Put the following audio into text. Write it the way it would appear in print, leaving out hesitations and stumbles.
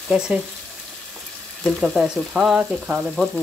कैसे दिल करता है ऐसे उठा के खा ले, बहुत।